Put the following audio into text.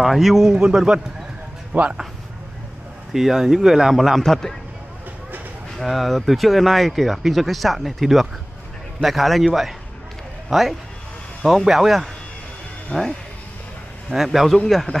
Hưu vân vân vân các bạn ạ. Thì những người làm mà làm thật ấy, từ trước đến nay kể cả kinh doanh khách sạn này thì được, đại khái là như vậy. Đấy, có ông béo kìa. Đấy. Đấy, béo Dũng kìa.